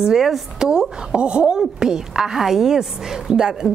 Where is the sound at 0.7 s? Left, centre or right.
Centre.